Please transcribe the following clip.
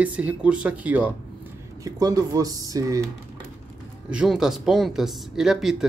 Esse recurso aqui, ó, que quando você junta as pontas, ele apita.